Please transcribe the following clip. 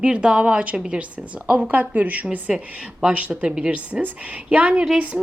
Bir dava açabilirsiniz. Avukat görüşmesi başlatabilirsiniz. Yani resmi